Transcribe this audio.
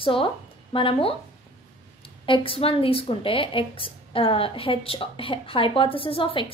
So మనము x1 తీసుకుంటే X H hypothesis of X.